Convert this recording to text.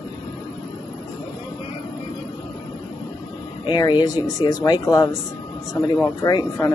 There he is. You can see his white gloves. Somebody walked right in front of